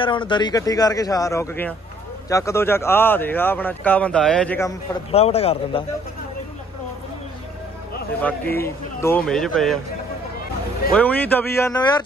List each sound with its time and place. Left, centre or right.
0.0 s speech: centre
5.1 s speech: left
8.2 s speech: centre
10.9 s speech: centre